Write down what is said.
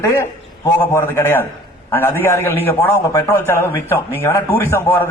போக போறது கிடையாது. அங்க அதிகாரிகள் நீங்க போனா உங்க பெட்ரோல் செலவு மிச்சம். நீங்க வேணா டூரிசம் போறது.